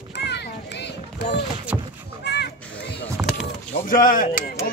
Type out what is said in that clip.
Dobře!